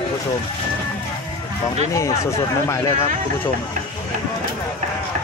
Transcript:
คุณผู้ชม ของที่นี่สดๆใหม่ๆเลยครับคุณผู้ชม